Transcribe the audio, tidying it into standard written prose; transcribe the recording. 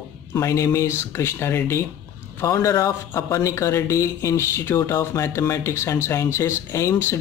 My name is Krishna Reddy, founder of Aparnika Reddy Institute of Mathematics and Sciences, AIMS